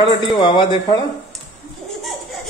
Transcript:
ଟିକେ ବାବା ଦେଖାଡ଼।